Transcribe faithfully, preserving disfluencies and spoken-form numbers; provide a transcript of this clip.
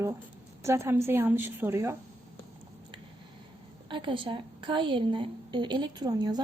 Zaten bize yanlışı soruyor. Arkadaşlar, K yerine e, elektron yazar.